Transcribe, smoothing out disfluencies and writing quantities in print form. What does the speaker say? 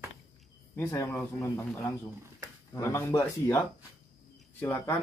Ini saya langsung menantang Mbak langsung. Kalau memang Mbak siap, silakan.